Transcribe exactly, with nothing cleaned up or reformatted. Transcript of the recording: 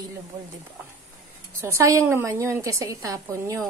Available, diba? So, sayang naman yun kasi itapon nyo.